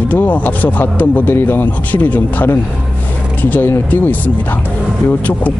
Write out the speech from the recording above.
도 앞서 봤던 모델이랑은 확실히 좀 다른 디자인을 띠고 있습니다. 이쪽.